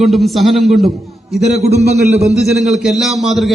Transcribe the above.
കൊണ്ടും സഹനം കൊണ്ടും ഇതര കുടുംബങ്ങളിലെ ബന്ധുജനങ്ങൾക്കെല്ലാം മാതൃക.